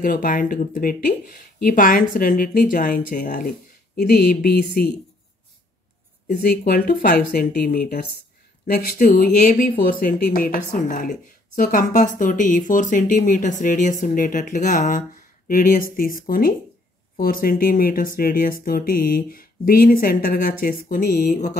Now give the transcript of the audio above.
దగ్గర పాయింట్ గుర్తుపెట్టి ఈ పాయింట్స్ రెండింటిని జాయిన్ చేయాలి. ఇది BC is equal to 5 centimetres. Next AB 4 centimetres ఉండాలి. సో కంపాస్ తోటి 4 సెంటీమీటర్స్ రేడియస్ ఉండేటట్లుగా రేడియస్ తీసుకొని 4 సెంటీమీటర్స్ రేడియస్ తోటి బీని సెంటర్గా చేసుకొని ఒక